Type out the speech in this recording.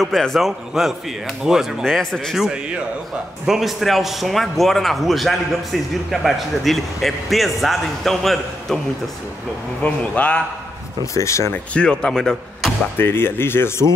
Pezão. Mano, fi, é nóis, irmão. Nessa, tio. Aí, ó. Opa. Vamos estrear o som agora na rua. Já ligamos, vocês viram que a batida dele é pesada. Então, mano, tô muito ansioso. Vamos lá. Estamos fechando aqui, ó, o tamanho da bateria ali, Jesus.